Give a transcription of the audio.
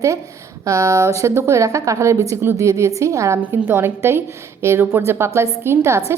সেদ্ধ করে রাখা কাঁঠালের বিচিগুলো দিয়ে দিয়েছি। আর আমি কিন্তু অনেকটাই এর উপর যে পাতলা স্কিনটা আছে।